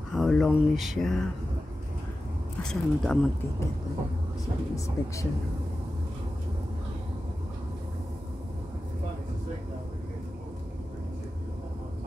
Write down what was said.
How long ni siya? Asa naman to among ticket? Sa inspection.